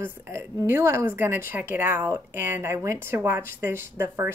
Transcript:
Knew I was going to check it out, and I went to watch the first